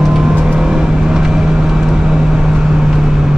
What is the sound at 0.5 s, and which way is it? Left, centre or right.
Vehicle, centre.